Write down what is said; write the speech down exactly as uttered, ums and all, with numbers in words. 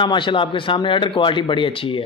माशाल्लाह आपके सामने अडर क्वालिटी बड़ी अच्छी है।